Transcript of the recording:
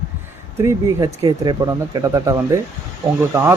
3 BHK திரைப்படம் வந்து கிட்டத்தட்ட வந்து உங்களுக்கு 6.